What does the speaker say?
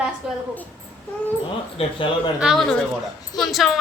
రేపు సెలవు పెడతాను అవును. కూడా. కొంచెం.